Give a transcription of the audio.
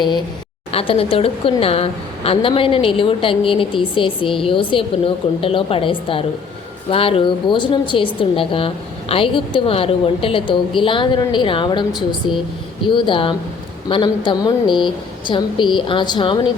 అతను తొడుక్కున్న అందమైన నిలువుటంగీని తీసేసి యోసేపును కుంటలో పడేస్తారు. వారు భోజనం చేస్తుండగా ఐగుప్తు వారు ఒంటెలతో గిలాదు నుండి రావడం చూసి యూదా, మనం తమ్ముణ్ణి చంపి ఆ చావుని.